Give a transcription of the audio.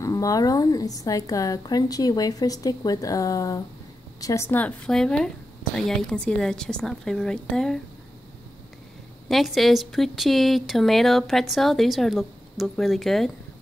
Maron. It's like a crunchy wafer stick with a chestnut flavor. So yeah, you can see the chestnut flavor right there. Next is Pucci tomato pretzel. These are look really good.